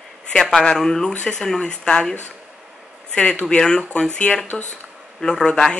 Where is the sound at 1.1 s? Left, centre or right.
Left.